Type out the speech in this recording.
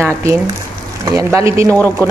Natin. Ayan, bali dinurog ko.